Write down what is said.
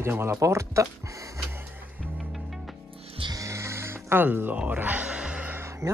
Vediamo la porta. Allora, mi